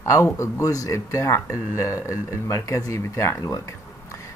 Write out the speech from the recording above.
أو الجزء بتاع المركزي بتاع الواجهة.